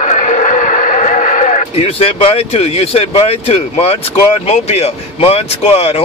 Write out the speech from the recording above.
You said bye too. You said bye too. Mod Squad Mobile. Mod Squad.